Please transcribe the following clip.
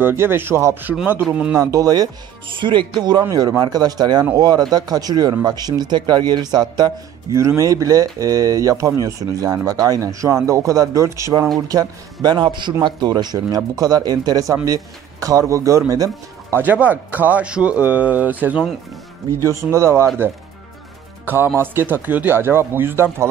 Bölge ve şu hapşurma durumundan dolayı sürekli vuramıyorum arkadaşlar. Yani o arada kaçırıyorum. Bak şimdi tekrar gelirse hatta yürümeyi bile yapamıyorsunuz yani. Bak aynen şu anda o kadar 4 kişi bana vururken ben hapşurmakla uğraşıyorum ya. Bu kadar enteresan bir kargo görmedim. Acaba K şu sezon videosunda da vardı. K maske takıyordu ya, acaba bu yüzden falan.